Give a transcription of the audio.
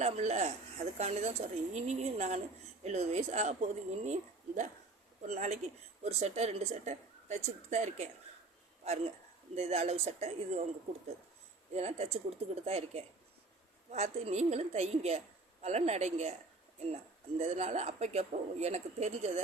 அதுக்காண்டி தான் சொல்கிறேன். இனியும் நான் 70 வயசு ஆக போகுது. இனி இந்த ஒரு நாளைக்கு ஒரு சட்டை ரெண்டு சட்டை தைச்சிக்கிட்டு தான் இருக்கேன். பாருங்கள், இந்த இது அளவு சட்டை, இது அவங்க கொடுத்தது. இதெல்லாம் தைச்சி கொடுத்துக்கிட்டு தான் இருக்கேன். பார்த்து நீங்களும் தையுங்க, பலன் அடைங்க. என்ன அந்த இதனால் அப்போக்கப்போ எனக்கு தெரிஞ்சதை.